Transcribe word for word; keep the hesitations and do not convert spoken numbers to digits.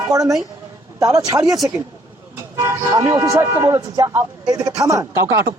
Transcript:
করে নাই, তারা ছাড়িয়েছে। কিন্তু আমি ওসি সাহেবকে বলেছি যে আপ- এদিকে থামান। কাউকে আটক।